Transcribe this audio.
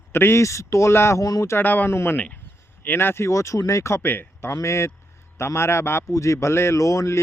30 તોલા હોનું ચડાવવાનું મને, એનાથી ઓછું નહીં ખપે. તમે તમારા બાપુજી ભલે લોન.